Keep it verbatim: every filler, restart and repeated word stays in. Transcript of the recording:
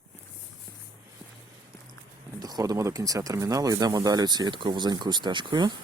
Доходимо до кінця терміналу, йдемо далі цією такою вузенькою стежкою.